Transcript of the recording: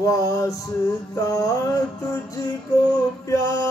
वास्ता तुझको प्यार।